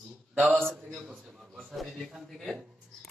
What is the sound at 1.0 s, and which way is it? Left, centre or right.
Speech, centre.